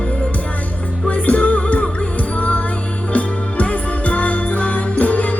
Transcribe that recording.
ยืนยันว่าสู้ไม่ถอย แม้เส้นทางฝันยัง